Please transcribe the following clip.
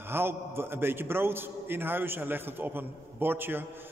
Haal een beetje brood in huis en leg het op een bordje.